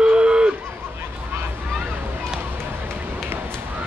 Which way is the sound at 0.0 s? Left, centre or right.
Right.